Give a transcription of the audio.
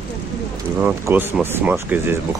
Ну, вот космос с Машкой здесь бухает.